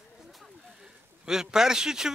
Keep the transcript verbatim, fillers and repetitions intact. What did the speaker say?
Ви перші чи